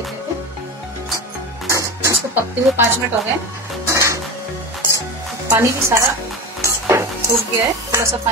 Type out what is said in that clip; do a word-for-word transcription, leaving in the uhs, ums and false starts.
इसको पकते हुए पाँच मिनट हो गए, पानी भी सारा सूख गया है, थोड़ा सा पानी।